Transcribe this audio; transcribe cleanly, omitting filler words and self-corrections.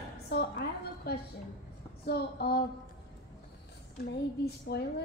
So I have a question. So, maybe spoiler.